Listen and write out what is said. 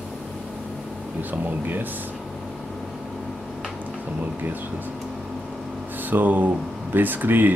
Do some more gas. Some more gas first. So basically,